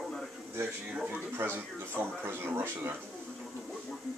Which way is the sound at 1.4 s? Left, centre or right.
Right.